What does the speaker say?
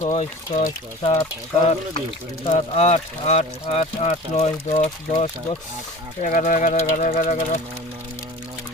6 6 7 7 7 8 8 8 8 9 10 10 10 11 11 11 11 11।